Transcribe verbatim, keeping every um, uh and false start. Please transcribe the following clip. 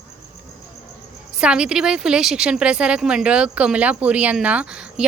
सावित्रीबाई फुले शिक्षण प्रसारक मंडळ कमलापूर यांना.